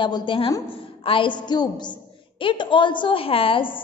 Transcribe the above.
क्या बोलते हैं हम? Ice cubes. It also has